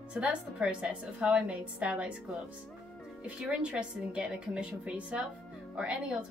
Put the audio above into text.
So that's the process of how I made Starlight's gloves. If you're interested in getting a commission for yourself or any